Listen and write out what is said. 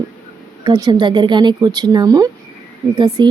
కొంచెం దగ్గరగానే కూర్చున్నాము. ఇంకా సీట్.